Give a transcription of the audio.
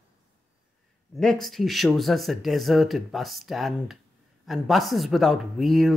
Next, he shows us a deserted bus stand and buses without wheels.